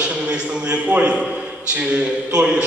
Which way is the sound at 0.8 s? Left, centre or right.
Right.